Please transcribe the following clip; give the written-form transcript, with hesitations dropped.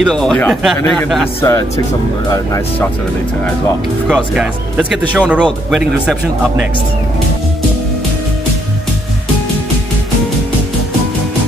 Either or. Yeah, and then you can just take some nice shots of it later as well. Of course, guys. Let's get the show on the road. Wedding reception up next.